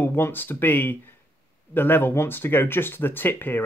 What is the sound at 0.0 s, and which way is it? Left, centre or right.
Speech, left.